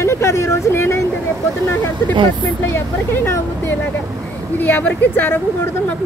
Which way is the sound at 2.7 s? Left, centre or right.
Left.